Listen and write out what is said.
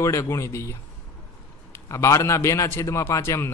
વડે ગુણી દઈએ. આ 12ના 2ના છેદમાં 5 એમ.